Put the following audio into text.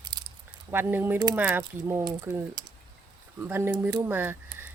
วันหนึ่งไม่รู้มากี่โมงคือ วันหนึ่งไม่รู้มา